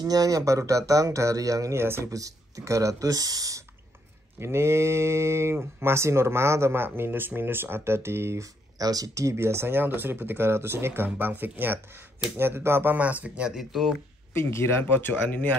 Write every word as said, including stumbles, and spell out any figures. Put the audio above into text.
Yang baru datang dari yang ini ya, seribu tiga ratus ini masih normal, cuma minus-minus ada di L C D. Biasanya untuk seribu tiga ratus ini gampang vignette. Vignette itu apa, Mas? Vignette itu pinggiran pojokan ini.